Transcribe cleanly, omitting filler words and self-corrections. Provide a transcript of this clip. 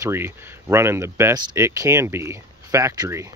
Running the best it can be, factory.